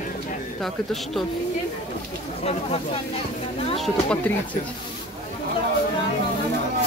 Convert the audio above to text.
Так, это что? Что-то по 30.